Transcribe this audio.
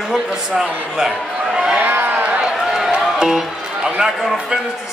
Hooker sounded like. I'm not gonna finish the